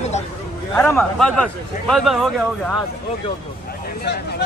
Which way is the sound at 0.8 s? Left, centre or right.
Centre.